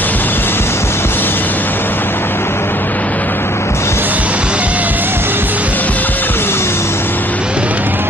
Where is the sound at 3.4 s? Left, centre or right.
Left.